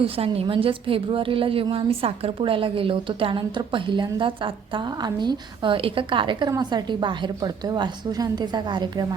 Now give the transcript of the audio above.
दिवसांनी म्हणजेच फेब्रुवारीला जेव्हा आम्ही साखरपुड्याला गेलो होतो, त्यानंतर पहिल्यांदाच आत्ता आम्ही एका कार्यक्रमासाठी बाहेर पडतोय. वास्तुशांतीचा कार्यक्रम.